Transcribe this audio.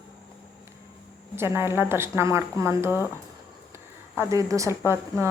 ಜನ ಎಲ್ಲ ದರ್ಶನ ಮಾಡ್ಕೊಂಬಂದು ಅದು ಇದು ಸ್ವಲ್ಪ.